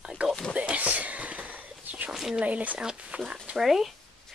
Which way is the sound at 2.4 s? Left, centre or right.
Right.